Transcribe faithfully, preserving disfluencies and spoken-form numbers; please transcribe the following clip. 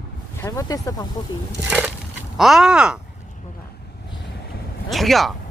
잘못됐어, 방법이. 아! 뭐가? 자기야.